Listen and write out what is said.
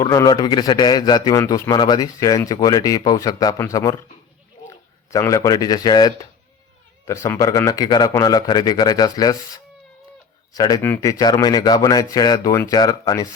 पूर्ण लॉट विक्रीसाठी आहे. जातीवंत उस्मानाबादी शेळ्यांची क्वालिटी पाहू शकता आपण समोर. चांगल्या क्वालिटीच्या शेळ्या आहेत. तर संपर्क नक्की करा कोणाला खरेदी करायचा असल्यास. 3.5 ते 4 महिने गाभण आहेत शेळ्या. 2, 4 आणि.